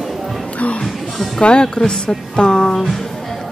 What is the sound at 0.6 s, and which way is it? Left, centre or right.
Music, left.